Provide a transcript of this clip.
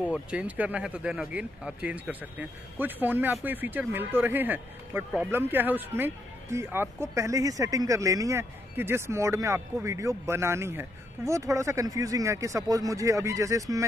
और चेंज करना है तो then again आप चेंज कर सकते हैं। कुछ फ़ोन में आपको ये फीचर मिल तो रहे हैं, बट प्रॉब्लम क्या है उसमें कि आपको पहले ही सेटिंग कर लेनी है कि जिस मोड में आपको वीडियो बनानी है। तो वो थोड़ा सा कंफ्यूजिंग है कि सपोज़ मुझे अभी जैसे इसमें मैं